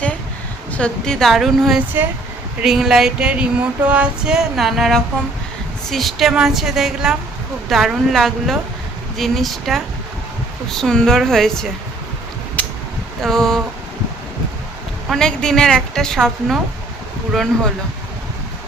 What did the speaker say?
সত্যি দারুণ হয়েছে। রিং লাইটের রিমোটও আছে, নানা রকম সিস্টেম আছে দেখলাম, খুব দারুণ লাগলো জিনিসটা, খুব সুন্দর হয়েছে। তো অনেক দিনের একটা স্বপ্ন পূরণ হলো।